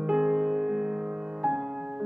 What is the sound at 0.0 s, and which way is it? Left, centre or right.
Music, centre.